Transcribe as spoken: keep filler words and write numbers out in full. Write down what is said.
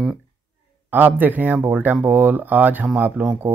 आप देख रहे हैं बोल टाइम बोल। आज हम आप लोगों को।